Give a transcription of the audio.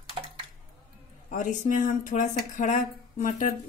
और इसमें हम थोड़ा सा खड़ा मटर।